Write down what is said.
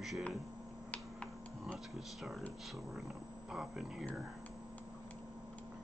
Appreciate it. And let's get started. So we're going to pop in here.